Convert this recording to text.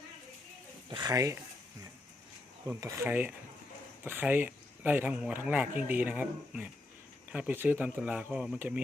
ตะไคร้เนี่ย ต้นตะไคร้ ตะไคร้ได้ทั้งหัวทั้งรากยิ่งดีนะครับเนี่ย ถ้าไปซื้อตามตลาดก็มันจะมี